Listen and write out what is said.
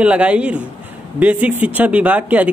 लगाई बेसिक शिक्षा विभाग के।